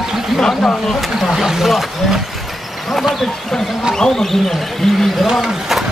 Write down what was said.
なんだあのギャップは。 3番手聞谷さんが青のジュニア BB01。